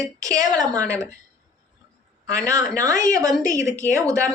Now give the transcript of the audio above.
கேவலமானவன். ஆனால் நாயை வந்து இதுக்கு ஏன் உதாரணம்?